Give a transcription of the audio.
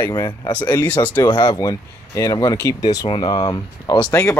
Man. At least I still have one, and I'm gonna keep this one. I was thinking about.